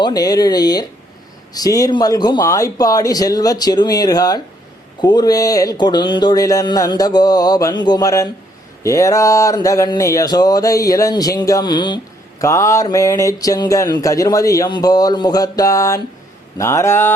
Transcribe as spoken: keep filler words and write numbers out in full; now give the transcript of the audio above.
நேரிழையீர் சீர்மல்கும் ஆய்ப்பாடி செல்வச் சிறுமீர்கள் கூர்வேல் கொடுந்தொழிலன் நந்தகோபன் குமரன் ஏரார்ந்த கண்ணி யசோதை இளஞ்சிங்கம் கார்மேனிச் செங்கன் கதிர்மதியம் போல் முகத்தான் நாரா.